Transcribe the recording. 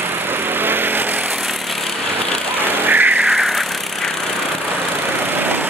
(no speech)